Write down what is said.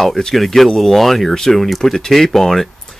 It's going to get a little on here, so when you put the tape on it,